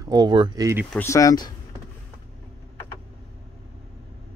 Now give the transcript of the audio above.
Over 80%.